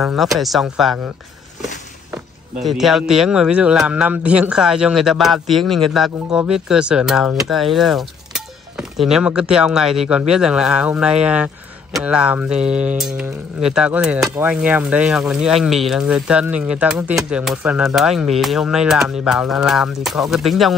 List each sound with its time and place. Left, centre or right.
0.0 s a man's voice: centre
2.6 s a man's voice: centre